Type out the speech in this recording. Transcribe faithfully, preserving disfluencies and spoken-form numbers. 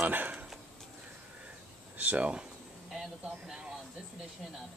So. And that's all for now on this edition of.